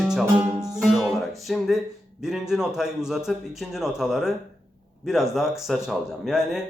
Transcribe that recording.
Çalıyordum süre olarak. Şimdi birinci notayı uzatıp ikinci notaları biraz daha kısa çalacağım. Yani.